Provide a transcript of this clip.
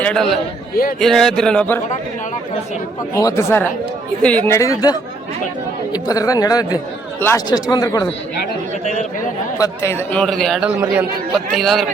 ಎರಡಲ್ಲ. ಏನು ಹೇಳ್ತೀರ ಒಬ್ಬರು? 30,000. ಇದು ಈಗ ನಡೆದಿದ್ದು 20ರ ನಡೆದೈತಿ. ಲಾಸ್ಟ್ ಎಷ್ಟು ಬಂದ್ರೆ ಕೊಡೋದು? 25. ನೋಡ್ರಿ, ಇದು ಎರಡಲ್ ಮರಿ ಅಂತ 25 ಆದ್ರೆ.